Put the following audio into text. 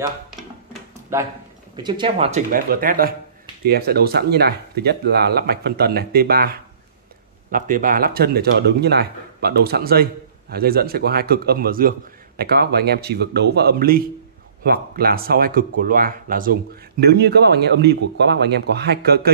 Đây, cái chiếc chép hoàn chỉnh mà em vừa test đây thì em sẽ đấu sẵn như này. Thứ nhất là lắp mạch phân tần này, T3, lắp T3, lắp chân để cho nó đứng như này. Bạn đấu sẵn dây, dây dẫn sẽ có hai cực âm và dương. Này, các bác và anh em chỉ việc đấu vào âm ly hoặc là sau hai cực của loa là dùng. Nếu như các bác và anh em âm ly của các bác và anh em có hai cây.